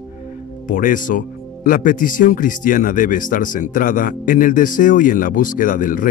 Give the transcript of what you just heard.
Por eso, la petición cristiana debe estar centrada en el deseo y en la búsqueda del